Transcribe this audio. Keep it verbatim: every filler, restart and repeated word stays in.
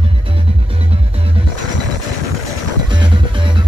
(no speech)